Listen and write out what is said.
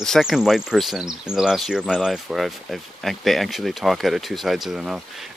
The second white person in the last year of my life where they actually talk out of two sides of their mouth.